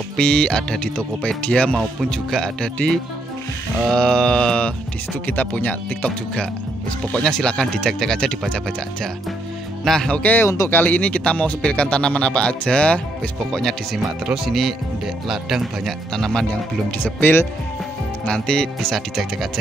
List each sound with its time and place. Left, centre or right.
0.2 s speech: centre
2.0 s speech: centre
5.2 s speech: left
7.2 s speech: centre
9.8 s speech: centre
10.3 s speech: left
10.8 s speech: left
13.5 s speech: centre
14.2 s speech: centre
14.5 s speech: centre
16.1 s speech: centre
17.0 s speech: left
18.2 s speech: left
18.8 s speech: centre